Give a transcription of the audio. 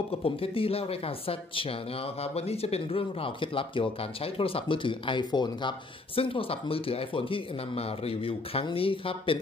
พบกับผมเท็ดดี้และรายการ Z Channel ครับวันนี้จะเป็นเรื่องราวเคล็ดลับเกี่ยวกับการใช้โทรศัพท์มือถือ iPhone ครับซึ่งโทรศัพท์มือถือ iPhone ที่นำมารีวิวครั้งนี้ครับเป็น